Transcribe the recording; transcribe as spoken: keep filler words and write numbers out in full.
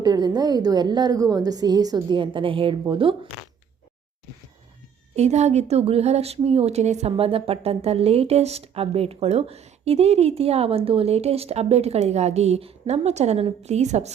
ಇರೋದ್ರಿಂದ ಇದು ಎಲ್ಲರಿಗೂ ಒಂದು ಸಿಹಿ ಸುದ್ದಿ ಅಂತಲೇ ಹೇಳ್ಬೋದು. ಇದಾಗಿತ್ತು ಗೃಹಲಕ್ಷ್ಮಿ ಯೋಜನೆ ಸಂಬಂಧಪಟ್ಟಂಥ ಲೇಟೆಸ್ಟ್ ಅಪ್ಡೇಟ್ಗಳು. ಇದೇ ರೀತಿಯ ಒಂದು ಲೇಟೆಸ್ಟ್ ಅಪ್ಡೇಟ್ಗಳಿಗಾಗಿ ನಮ್ಮ ಚಾನಲನ್ನು ಪ್ಲೀಸ್ ಸಬ್ಸ್.